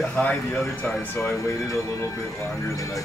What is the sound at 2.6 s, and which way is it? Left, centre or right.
Speech, left.